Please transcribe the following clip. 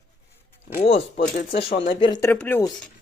Господи, це що, набір 3+.